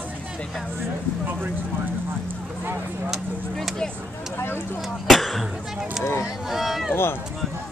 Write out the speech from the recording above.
Hey, come on.